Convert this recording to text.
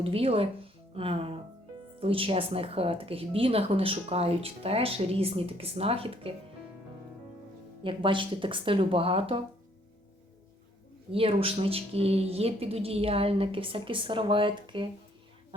Гудвіли. В величезних таких бінах вони шукають теж різні такі знахідки. Як бачите, текстилю багато. Є рушнички, є підодіяльники, всякі серветки.